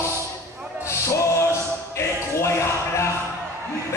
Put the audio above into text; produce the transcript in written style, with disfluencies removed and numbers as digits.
Chose incroyable.